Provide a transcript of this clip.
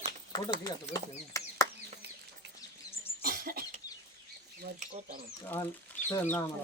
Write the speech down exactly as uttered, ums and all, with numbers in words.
Photo తీ అట్లా పెడితే. సార్ నా.